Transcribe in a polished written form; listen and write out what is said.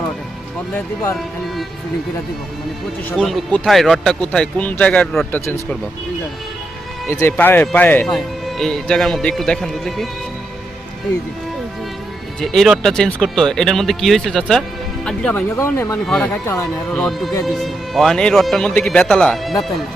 বদলে দিব আর খালি ফিটিং করে দিব, মানে 25,000। কোথায় রডটা, কোথায় কোন জায়গার রডটা চেঞ্জ করবো? এই জায়গা। এই যে পায়ে পায়ে, পায়ে। এই জায়গার মধ্যে একটু দেখান তো দেখি। এই যে। যে এই রডটা চেঞ্জ করতো, এটার মধ্যে কি হয়েছে চাচা? আড্ডিটা ভেঙে দাও না, মানে ভাড়া খাই চালায় না, রড ঢুকিয়ে দিছে। ও, আর এই রডটার মধ্যে কি বেতালা? বেতালা।